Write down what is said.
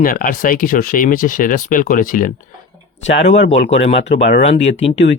আর সাই কিশোর সেই ম্যাচে সেরা স্পেল করেছিলেন। 4 ওভার বল করে মাত্র 12 রান দিয়ে 3টি উইকেট।